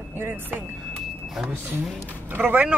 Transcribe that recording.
You didn't sing. I was singing. Rubén no.